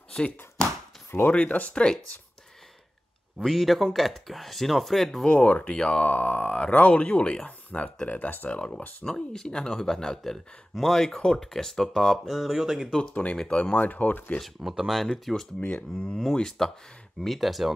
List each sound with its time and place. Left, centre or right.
1.3 s speech: left
1.7 s speech: left
3.4 s speech: centre
5.3 s speech: left
8.5 s speech: left
9.0 s speech: centre
12.3 s speech: centre
13.1 s speech: left
13.7 s speech: left
14.6 s speech: centre
15.6 s speech: left
16.3 s speech: centre